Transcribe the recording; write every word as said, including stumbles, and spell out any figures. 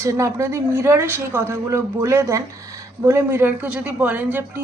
না, আপনি যদি মিররে সেই কথাগুলো বলে দেন, বলে মিররকে যদি বলেন যে প্লিজ।